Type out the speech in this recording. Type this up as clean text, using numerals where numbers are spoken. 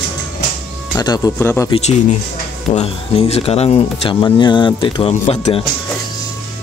Ada beberapa biji ini. Wah, ini sekarang zamannya T24 ya.